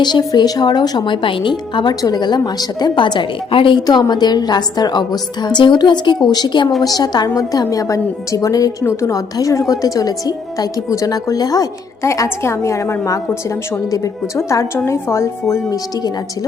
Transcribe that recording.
এসে ফ্রেশ হওয়ারও সময় পাইনি, আবার চলে গেলাম মার সাথে বাজারে। আর এই তো আমাদের রাস্তার অবস্থা। যেহেতু আজকে কৌশিকী অমাবস্যা, তার মধ্যে আমি আবার জীবনের একটি নতুন অধ্যায় শুরু করতে চলেছি, তাই কি পুজো না করলে হয়? তাই আজকে আমি আর আমার মা করছিলাম শনিদেবের পুজো, তার জন্যই ফল ফুল মিষ্টি কেনার ছিল।